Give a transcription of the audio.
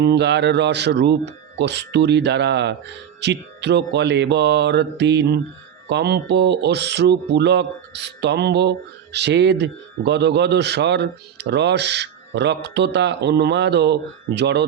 শৃঙ্গার রস রূপ কস্তুরী দ্বারা চিত্রকলেবর 3 কম্প অশ্রু পুলক স্তম্ভ সেদ গদগদ স্বর রস রক্ততা উন্মাদ জড়।